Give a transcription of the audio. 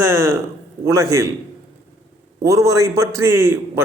உலகில் ஒருவரை பற்றி.